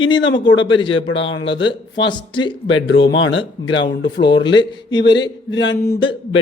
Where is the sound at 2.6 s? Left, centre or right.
Left.